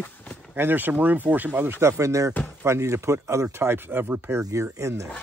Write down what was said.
And there's some room for some other stuff in there if I need to put other types of repair gear in there.